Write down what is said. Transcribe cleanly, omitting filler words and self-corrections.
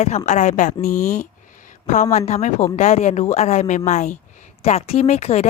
ทำอะไรแบบนี้ เพราะมันทำให้ผมได้เรียนรู้อะไรใหม่ๆ จากที่ไม่เคยได้